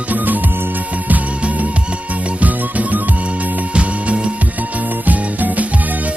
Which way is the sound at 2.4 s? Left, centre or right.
Right.